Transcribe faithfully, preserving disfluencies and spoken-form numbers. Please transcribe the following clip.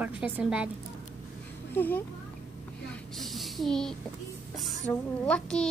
Breakfast in bed. She's lucky.